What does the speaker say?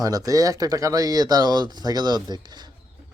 হয় না তো, এই একটা একটা কাটা ইয়ে তার সাইকেল যাওয়ার দেখ।